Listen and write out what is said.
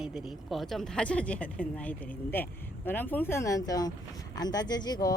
아이들이 있고 좀 다져져야 되는 아이들이 있는데, 노란 풍선은 좀 안 다져지고.